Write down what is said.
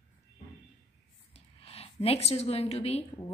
Next is going to be